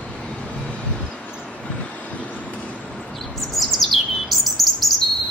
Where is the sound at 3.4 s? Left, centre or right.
Centre.